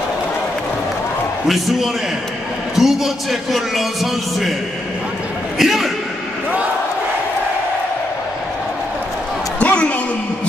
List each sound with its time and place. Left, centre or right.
1.5 s a man's voice: centre
5.6 s a man's voice: centre
9.6 s a sound: centre